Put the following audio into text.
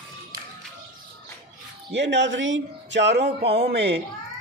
ये नाज़रीन चारों पाँव में।